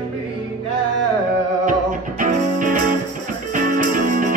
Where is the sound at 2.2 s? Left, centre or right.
Right.